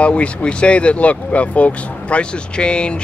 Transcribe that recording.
We say that, look, folks, prices change.